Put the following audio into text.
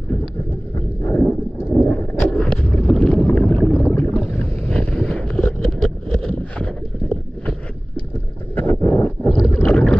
(no speech)